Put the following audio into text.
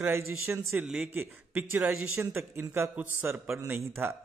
से लेके पिक्चराइजेशन तक इनका कुछ सर पर नहीं था।